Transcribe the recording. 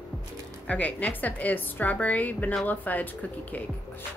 Okay, next up is strawberry vanilla fudge cookie cake.